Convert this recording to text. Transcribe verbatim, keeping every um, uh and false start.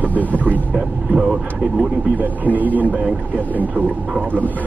Of this Greek debt, so it wouldn't be that Canadian banks get into problems.